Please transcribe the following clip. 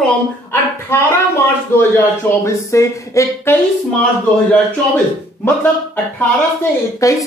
From 18 मार्च 2024 से 21 मार्च 2024, मतलब 18 से 21।